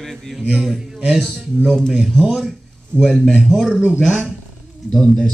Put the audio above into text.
Que es lo mejor o el mejor lugar donde